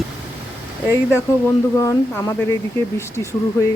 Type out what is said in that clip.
এই দেখো বন্ধুগণ, আমাদের এইদিকে বৃষ্টি শুরু হয়ে।